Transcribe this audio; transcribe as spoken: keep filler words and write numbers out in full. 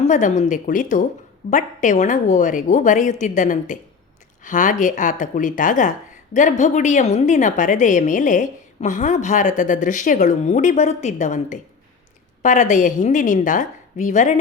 ಕಂಬದ ಮುಂದೆ ಕುಳಿತು ಬಟ್ಟೆ ಒಣಗುವವರೆಗೂ ಬರೆಯುತ್ತಿದ್ದನಂತೆ. ಹಾಗೆ ಆತ ಕುಳಿತಾಗ ಗರ್ಭಗುಡಿಯ ಮುಂದಿನ ಪರದೆಯ ಮೇಲೆ ಮಹಾಭಾರತದ ದೃಶ್ಯಗಳು ಮೂಡಿ ಬರುತ್ತಿದ್ದವಂತೆ. ಪರದೆಯ ಹಿಂದಿನಿಂದ ವಿವರಣೆ.